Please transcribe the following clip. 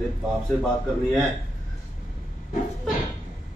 बाप से बात करनी है।